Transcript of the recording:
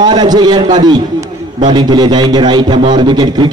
बहुत अच्छी गेंदबाजी, बॉलिंग के लिए जाएंगे राइट और विकेट।